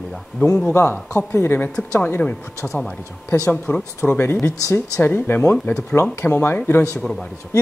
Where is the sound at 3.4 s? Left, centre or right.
Left.